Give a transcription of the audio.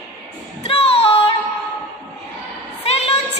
3. સહેલો.